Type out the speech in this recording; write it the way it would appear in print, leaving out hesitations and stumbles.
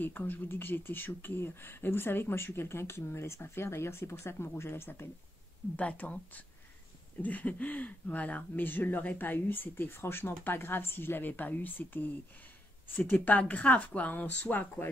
Et quand je vous dis que j'ai été choquée, et vous savez que moi je suis quelqu'un qui ne me laisse pas faire. D'ailleurs, c'est pour ça que mon rouge à lèvres s'appelle Battante. Voilà, mais je ne l'aurais pas eu, c'était franchement pas grave si je l'avais pas eu, c'était pas grave quoi, en soi quoi.